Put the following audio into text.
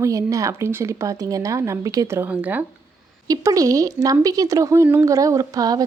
என்ன அப்படின்னு சொல்லி பார்த்தீங்கன்னா நம்பிக்கை துரோகங்க. இப்படி நம்பிக்கை துரோகம் என்னங்கிற ஒரு பாவ.